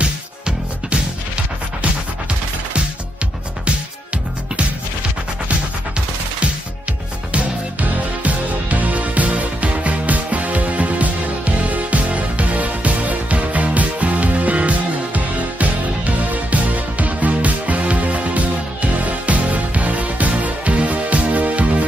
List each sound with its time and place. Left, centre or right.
0.0 s music: right
3.6 s music: right
7.3 s music: right